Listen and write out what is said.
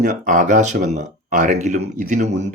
ആകാശമെന്ന് ആരെങ്കിലും ഇതിനു മുൻപ്.